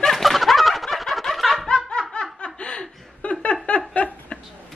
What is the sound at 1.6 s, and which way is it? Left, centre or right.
Laughter, centre.